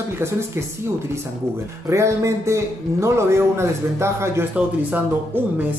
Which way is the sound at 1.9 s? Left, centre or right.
Right.